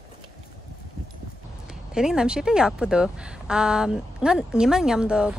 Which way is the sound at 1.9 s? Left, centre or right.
Centre.